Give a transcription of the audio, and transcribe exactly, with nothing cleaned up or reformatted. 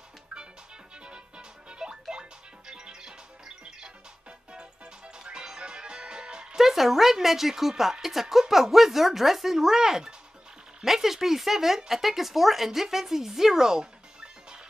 That's a red magic Koopa. It's a Koopa wizard dressed in red. Max H P is seven, attack is four, and defense is zero.